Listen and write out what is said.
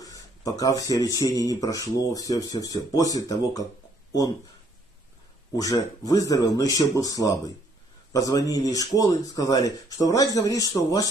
Пока все лечение не прошло, все, все, все. После того, как он уже выздоровел, но еще был слабый. Позвонили из школы, сказали, что врач говорит, что у вас